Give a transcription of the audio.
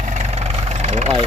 เขาอ้อย